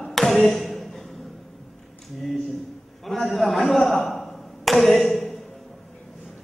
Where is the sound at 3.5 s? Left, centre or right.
Centre.